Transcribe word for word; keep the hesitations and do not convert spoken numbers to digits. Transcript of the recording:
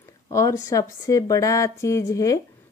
और सबसे बड़ा चीज़ है।